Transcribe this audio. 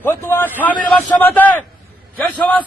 ফতুয়া স্বামীর বাদশাবাদে যে সমস্ত।